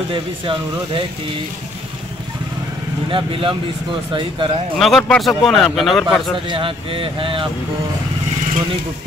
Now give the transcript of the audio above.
देवी से अनुरोध है कि बिना विलंब इसको सही कराएं। नगर पार्षद कौन है आपके? नगर पार्षद यहाँ के हैं आपको सोनी गुप्ता।